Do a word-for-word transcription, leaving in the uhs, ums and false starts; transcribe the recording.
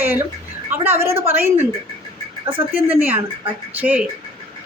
ആയാലും അവിടെ അവരത് പറയുന്നുണ്ട്, അത് സത്യം തന്നെയാണ്. പക്ഷേ.